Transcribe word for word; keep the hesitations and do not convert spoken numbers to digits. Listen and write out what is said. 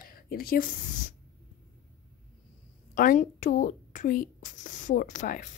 ये देखिए one two three four five.